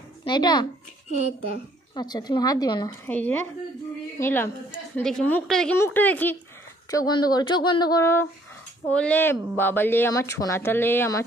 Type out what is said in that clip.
এটা? এটা। আচ্ছা, তুমি হাত দিও না। এই যে নিলাম। দেখি মুখটা, দেখি মুখটা দেখি। চোখ বন্ধ করো, চোখ বন্ধ করো। ওলে বাবালে, আমার ছোনাতালে আমার।